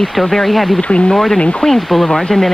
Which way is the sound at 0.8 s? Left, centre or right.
Left.